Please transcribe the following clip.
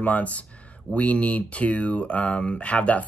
Months, we need to have that.